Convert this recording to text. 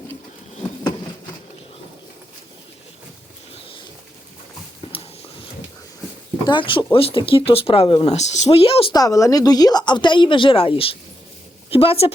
Так що ось такі то справи в нас. Своє оставила, не доїла, а в те її вижираєш. Хіба це